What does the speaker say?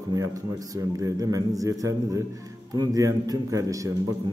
Bakımı yaptırmak istiyorum diye demeniz yeterlidir. Bunu diyen tüm kardeşlerim bakımı